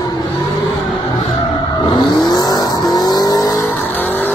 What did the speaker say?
(no speech)